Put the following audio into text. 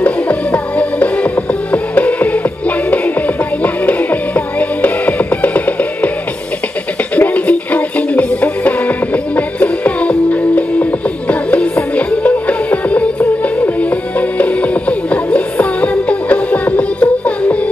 มือบ่อยๆล้างมือบ่อยๆล้างมือบ่อยๆเริ่มที่ข้อที่หนึ่งเอาฝ่ามือมาถูกัน ข้อที่สองนั้นต้องเอาฝ่ามือถูล้างมือ ข้อที่สามต้องเอาฝ่ามือถูฝ่ามือ